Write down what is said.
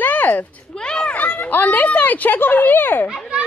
Left. Where? On this side. Check over here.